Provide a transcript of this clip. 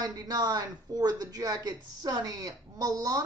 99 for the Jackets, Sonny Milano.